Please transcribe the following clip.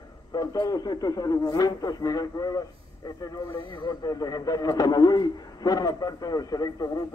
Por todos estos argumentos, Miguel Cuevas, este noble hijo del legendario Camagüey, forma parte del selecto grupo.